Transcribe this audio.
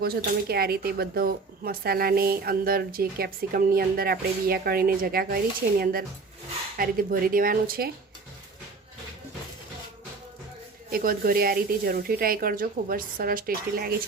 છો તમે કે આ રીતે બધો મસાલાને અંદર જે કેપ્સિકમની અંદર આપણે બિયા કરીને જગા કરી છે એની અંદર આ રીતે ભરી દેવાનું છે. એક વખત ઘરે આ રીતે જરૂરથી ટ્રાય કરજો, ખૂબ જ સરસ ટેસ્ટી લાગે છે.